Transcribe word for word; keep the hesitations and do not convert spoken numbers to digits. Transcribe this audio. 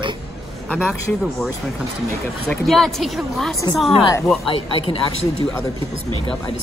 I'm actually the worst when it comes to makeup because I can do Yeah, take your glasses off. No, well, I, I can actually do other people's makeup. I just